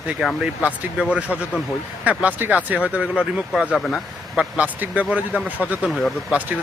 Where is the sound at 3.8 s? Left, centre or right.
Centre.